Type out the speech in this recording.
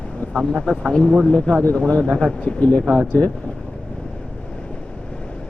সামনে একটা সাইনবোর্ড লেখা আছে, তোমাদেরকে দেখাচ্ছি কি লেখা আছে।